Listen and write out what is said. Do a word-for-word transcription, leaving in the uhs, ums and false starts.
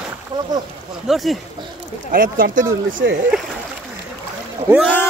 ধরছি। আরে তাড়াতাড়ি ধরলিছে।